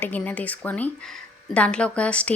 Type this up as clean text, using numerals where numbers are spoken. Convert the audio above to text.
గిన్నె తీసుకొని దాంట్లో ఒక స్టీల్.